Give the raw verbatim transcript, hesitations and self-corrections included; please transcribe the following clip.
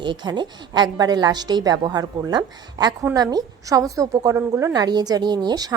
এখানে একবারে লাস্টেই ব্যবহার করলাম। এখন আমি সমস্ত উপকরণগুলো নাড়িয়ে চাড়িয়ে নিয়ে।